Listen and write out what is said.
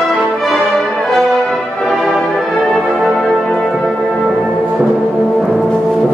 (no speech)